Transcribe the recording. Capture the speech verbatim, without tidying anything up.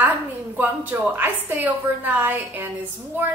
I'm in Guangzhou. I stay overnight and it's morning.